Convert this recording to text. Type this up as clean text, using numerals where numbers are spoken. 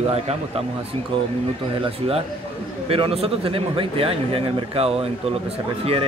Ciudad de Campo, estamos a 5 minutos de la ciudad, pero nosotros tenemos 20 años ya en el mercado en todo lo que se refiere.